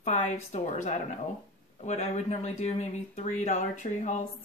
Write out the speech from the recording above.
5 stores. I don't know what I would normally do, maybe 3 Dollar Tree hauls.